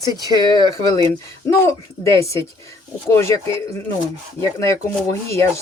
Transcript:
Хвилин. Ну, 10. У кого ж як, ну, як на якому вогні, я ж.